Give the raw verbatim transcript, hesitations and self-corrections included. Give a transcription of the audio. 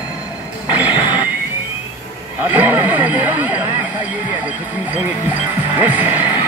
赤いエリアで敵に攻撃。よし。